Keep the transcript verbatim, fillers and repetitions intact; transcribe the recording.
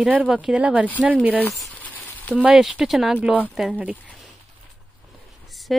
Mirror work ಇದೆಲ್ಲ original mirrors. ತುಂಬ ಎಷ್ಟು ಚೆನ್ನಾಗಿ ಗ್ಲೋ ಆಗ್ತಾ ಇದೆ ನೋಡಿ. ಸರ್.